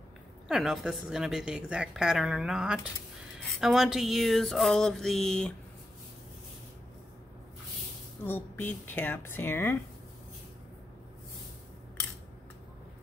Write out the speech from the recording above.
I don't know if this is going to be the exact pattern or not. I want to use all of the little bead caps here.